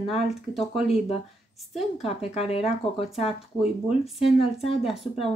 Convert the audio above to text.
Înalt cât o colibă. Stânca pe care era cocoțat cuibul se înălța deasupra.